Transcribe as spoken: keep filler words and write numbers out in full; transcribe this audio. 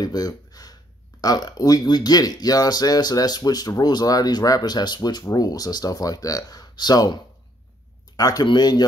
But I, we, we get it, you know what I'm saying? So that switched the rules. A lot of these rappers have switched rules and stuff like that. So I commend Young.